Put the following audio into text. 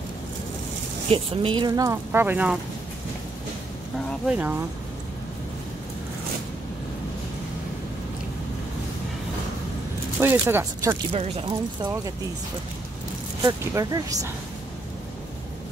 Get some meat or not? Probably not. Probably not. We still got some turkey burgers at home, so I'll get these for turkey burgers.